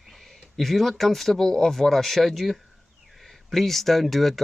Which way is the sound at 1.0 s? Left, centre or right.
Centre.